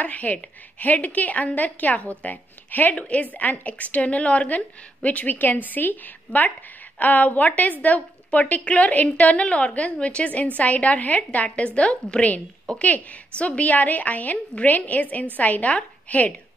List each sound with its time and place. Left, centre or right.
0.0 s a woman's voice: left